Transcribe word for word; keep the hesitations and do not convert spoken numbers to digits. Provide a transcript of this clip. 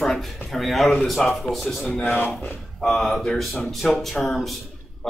Front coming out of this optical system now. Uh, there's some tilt terms.